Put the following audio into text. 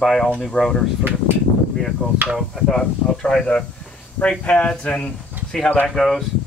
Buy all new rotors for the vehicle, so I thought I'll try the brake pads and see how that goes.